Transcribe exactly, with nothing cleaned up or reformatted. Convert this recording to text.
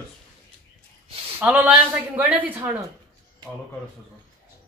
آلو لایان سا کِنہٕ گۄڈنیٚتھٕے ژھانڈان؟ آلو کَرُس حظ گۄڈٕ۔